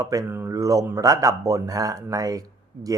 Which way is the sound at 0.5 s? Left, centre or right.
Right.